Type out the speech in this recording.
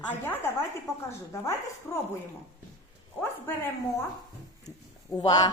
А я давайте покажу. Давайте спробуємо. Ось беремо. Увага!